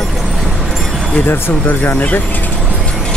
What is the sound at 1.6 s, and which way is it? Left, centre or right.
Speech, left.